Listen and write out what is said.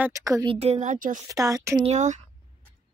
Rzadko widywać ostatnio.